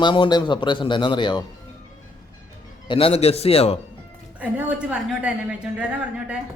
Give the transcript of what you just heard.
Mama കൊണ്ടുപോയി surprise ഉണ്ട്. എന്നാന്നറിയാവോ? എന്നാന്ന് ഗസ് ചെയ്യാവോ? എന്നെ കൊച്ചു പറഞ്ഞോട്ടെ, എന്നെ മേടിച്ചോണ്ട് വരാൻ പറഞ്ഞോട്ടെ.